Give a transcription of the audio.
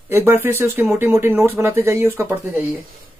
एक बार फिर से उसके मोटे मोटे नोट्स बनाते जाइए, उसका पढ़ते जाइए।